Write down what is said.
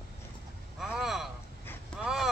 हाँ।